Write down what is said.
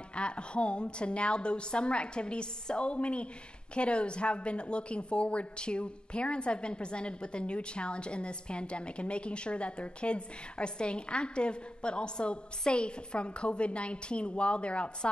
At home to now those summer activities so many kiddos have been looking forward to. Parents have been presented with a new challenge in this pandemic and making sure that their kids are staying active but also safe from COVID-19 while they're outside.